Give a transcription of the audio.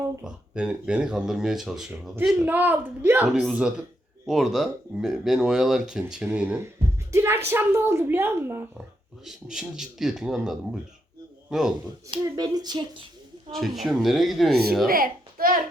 Bak beni kandırmaya çalışıyor arkadaşlar. Dün ne oldu biliyor musun? Konuyu uzatıp orada beni oyalarken çeneyle. Dün akşam ne oldu biliyor musun? Bak şimdi ciddiyetini anladım, buyur. Ne oldu? Şimdi beni çek. Tamam mı? Çekiyorum, nereye gidiyorsun ya? Şimdi dur.